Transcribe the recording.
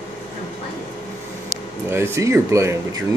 I'm playing. I see you're playing, but you're